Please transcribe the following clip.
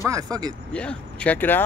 By. Fuck it. Yeah, check it out.